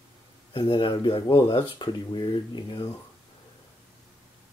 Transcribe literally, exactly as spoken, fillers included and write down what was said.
And then I would be like, whoa, that's pretty weird, you know.